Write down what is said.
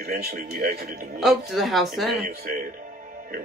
Eventually, we exited the woods. Oh, there's a house there. And Daniel said, "Here.